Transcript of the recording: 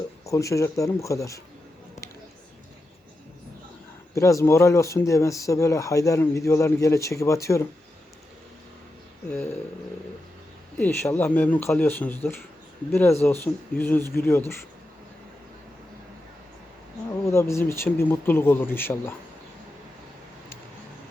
Konuşacaklarım bu kadar. Biraz moral olsun diye ben size böyle Haydar'ın videolarını gene çekip atıyorum. İnşallah memnun kalıyorsunuzdur. Biraz olsun yüzünüz gülüyordur. Bu da bizim için bir mutluluk olur inşallah.